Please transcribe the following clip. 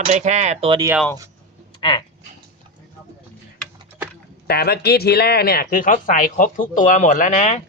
ได้แค่ตัวเดียว อ่ะ แต่เมื่อกี้ทีแรกเนี่ย คือเขาใส่ครบทุกตัวหมดแล้วนะ